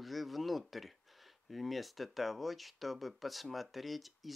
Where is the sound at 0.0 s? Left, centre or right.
Centre.